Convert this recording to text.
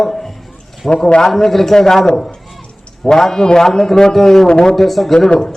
ఒక వాల్మీకులకే కాదు, వాల్మీకులు ఓటేస్తే గెలుడు.